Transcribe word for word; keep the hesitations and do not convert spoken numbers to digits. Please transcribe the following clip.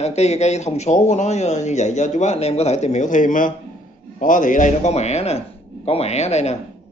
Cái cái thông số của nó như vậy cho chú bác anh em có thể tìm hiểu thêm ha. Đó thì ở đây nó có mã nè, có mã ở đây nè.